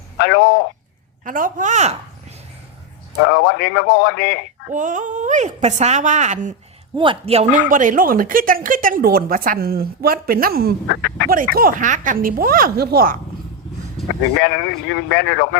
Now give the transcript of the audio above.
ฮัลโหล ฮัลโหลพ่อ เออ หวัดดีแม่พ่อ หวัดดี โอ้ย ภาษาว่าอันงวดเดียวหนึ่งบ่ได้ลงนี่ คือจังโดนว่าซั่น บ่เป็นนำ บ่ได้โทรหากันนี่บ่ คือพ่อ แม่น แม่นอยู่ดอกแม่